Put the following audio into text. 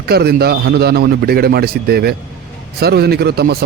ಸರ್ಕಾರದಿಂದ ಅನುದಾನವನ್ನು ಬಿಡುಗಡೆ ಮಾಡಿಸಿದ್ದೇವೆ. ಸಾರ್ವಜನಿಕರು ತಮ್ಮ.